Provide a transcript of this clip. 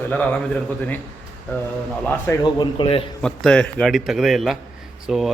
ಎಲ್ಲರೂ ಆರಾಮಿದ್ದೀರಿ ಅನ್ಕೋತೀನಿ. ನಾವು ಲಾಸ್ಟ್ ಸೈಡ್ ಹೋಗಿ ಬಂದ್ಕೊಳ್ಳೆ ಮತ್ತೆ ಗಾಡಿ ತೆಗೆದೇ ಇಲ್ಲ. ಸೊ.